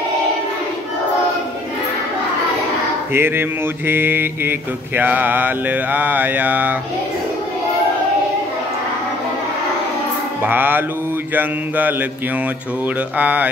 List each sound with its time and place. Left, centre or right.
3.1 s mantra: right
10.4 s mantra: right
13.2 s mantra: right